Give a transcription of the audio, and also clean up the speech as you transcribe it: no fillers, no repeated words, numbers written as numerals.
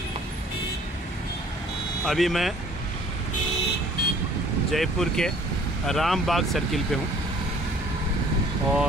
अभी मैं जयपुर के रामबाग सर्किल पे हूँ। और।